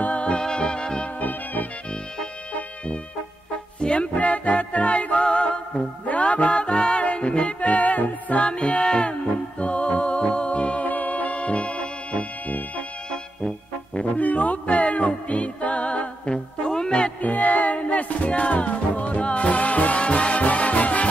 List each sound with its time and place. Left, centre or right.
0.0 s music: left
1.2 s music: left
3.8 s music: left
8.5 s music: left
14.1 s music: left
17.2 s music: left